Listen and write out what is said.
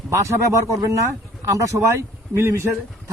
ভাষা ব্যবহার করবেন না। আমরা সবাই মিলেমিশে।